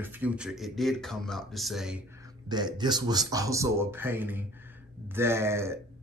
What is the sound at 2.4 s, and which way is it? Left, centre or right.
Speech, centre.